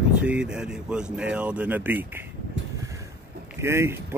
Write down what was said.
You see that it was nailed in a beak. Okay.